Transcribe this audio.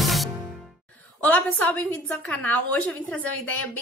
Olá pessoal, bem-vindos ao canal. Hoje eu vim trazer uma ideia bem